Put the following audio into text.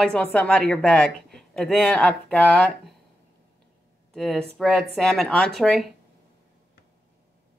Always want something out of your bag. And then I've got the spread salmon entree.